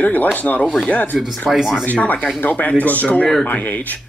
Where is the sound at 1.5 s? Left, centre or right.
Centre.